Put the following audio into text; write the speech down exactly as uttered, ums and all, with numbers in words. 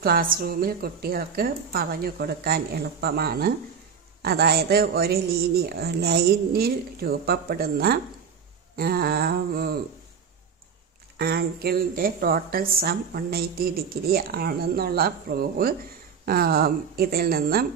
Class റൂമിൽ കുട്ടികൾക്ക് പറഞ്ഞു കൊടുക്കാൻ എളുപ്പമാണ്. അതായത് ഒരു ലീനി ലൈനിൽ രൂപപ്പെടുന്ന ആംഗിളിന്റെ total sum one eighty degree ആണെന്നുള്ള പ്രൂവ് ഇതിൽ നിന്നും.